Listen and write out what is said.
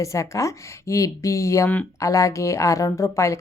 చేశాక ఈ బియ్యం అలాగే ఆ 2 రూపాయల.